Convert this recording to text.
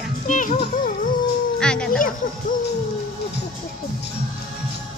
A, gata.